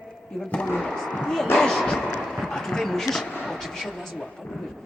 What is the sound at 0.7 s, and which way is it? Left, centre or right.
Speech, centre.